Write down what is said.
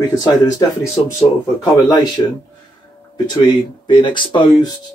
We could say there is definitely some sort of a correlation between being exposed